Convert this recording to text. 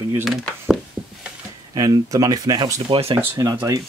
Been using them, and the money from that helps to buy things. You know, they